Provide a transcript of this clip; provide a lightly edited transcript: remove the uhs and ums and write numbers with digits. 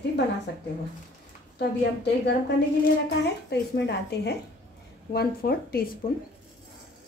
भी बना सकते हो। तो अभी हम तेल गरम करने के लिए रखा है, तो इसमें डालते हैं 1/4 टीस्पून।